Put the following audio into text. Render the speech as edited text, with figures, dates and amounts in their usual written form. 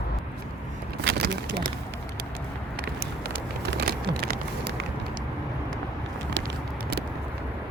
เยอะจ้ะ